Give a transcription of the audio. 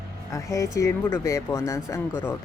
해질 무렵에 보는 썬그로베.